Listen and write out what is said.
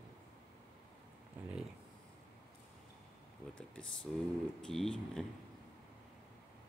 Olha aí. Outra pessoa aqui, né?